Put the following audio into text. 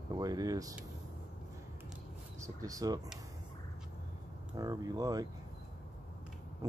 The way it is. Set this up however you like. I'm